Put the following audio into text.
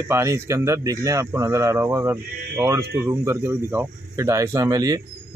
पानी इसके अंदर देख लें, आपको नज़र आ रहा होगा, अगर और इसको जूम करके भी दिखाओ कि 250 ml ये।